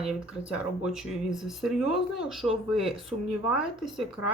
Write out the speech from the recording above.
Відкриття робочої візи серйозно. Якщо ви сумніваєтеся, краще.